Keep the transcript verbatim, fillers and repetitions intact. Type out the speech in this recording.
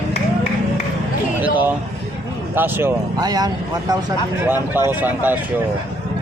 Ito, Casio. Ayan, one thousand din. one thousand Casio.